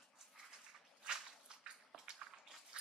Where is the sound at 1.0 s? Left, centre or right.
Right.